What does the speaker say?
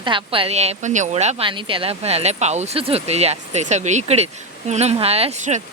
हा पर्याय, पण एवढा पाणी त्याला पण आलाय. पाऊसच होतोय जास्त सगळीकडे, पूर्ण महाराष्ट्रात.